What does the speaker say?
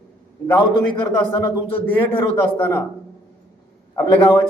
गाव तुम्ही करत असताना, तुमचं ध्येय ठरवत असताना आपल्या गावाची.